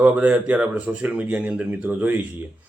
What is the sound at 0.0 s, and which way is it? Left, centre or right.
Speech, centre.